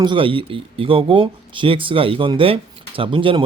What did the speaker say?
함수가 이거고 gx가 이건데, 자, 문제는.